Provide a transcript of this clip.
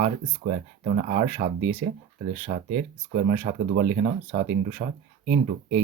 Square, তার মানে আর 7 দিয়েছে, তাহলে 7-এর স্কোয়ার মানে 7কে দুবার লিখে নাও, 7 into 7 into এই।